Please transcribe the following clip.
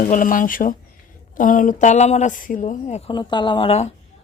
বলে মাংস। তখন হলো তালা মারা ছিল, এখনও তালা মারা।